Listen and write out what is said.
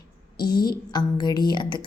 ಈ ಅಂಗಡಿ ಅಂತ.